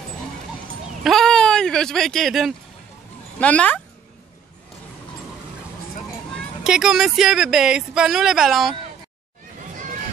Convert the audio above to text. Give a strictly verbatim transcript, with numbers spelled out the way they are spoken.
Oh, il veut jouer avec Aiden. Maman? Keko monsieur bébé, c'est pas nous le ballon.